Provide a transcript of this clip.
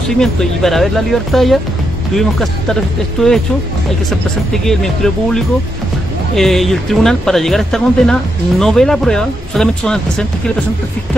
Y para ver la libertad ya tuvimos que aceptar estos hechos. Hay que ser presente que el Ministerio Público y el tribunal, para llegar a esta condena, no ve la prueba, solamente son antecedentes que le presenta el fiscal.